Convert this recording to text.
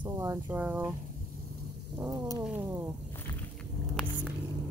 Cilantro. Oh, let's see.